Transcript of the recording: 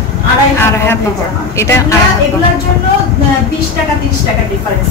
আড়াই হাত বহর। এটা এগুলার জন্য 20 টাকা 30 টাকা ডিফারেন্স।